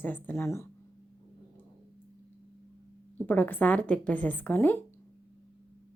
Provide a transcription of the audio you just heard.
చేస్తున్నాను. ఇప్పుడు ఒకసారి తిప్పేసేసుకొని.